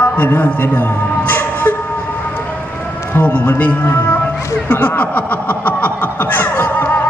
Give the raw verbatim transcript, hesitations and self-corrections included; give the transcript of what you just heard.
แต่น่าเสียดาย พ่อมึงมันไม่ให้